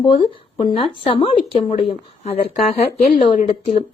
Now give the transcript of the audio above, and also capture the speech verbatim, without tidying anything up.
போது உன்னால் சமாளிக்க முடியும். அதற்காக எல்லோரிடத்திலும்.